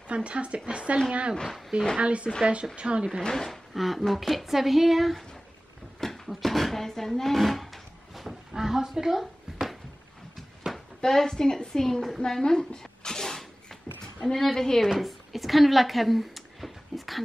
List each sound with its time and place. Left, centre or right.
0.1 s speech: right
1.3 s a woman's voice: centre
2.0 s speech: right
3.3 s a woman's voice: centre
3.7 s speech: centre
5.9 s a sound: centre
11.0 s a woman's voice: centre
12.3 s a sound: centre
14.2 s a woman's voice: centre
14.8 s speech: centre